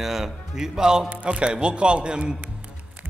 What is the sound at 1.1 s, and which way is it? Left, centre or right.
Speech, right.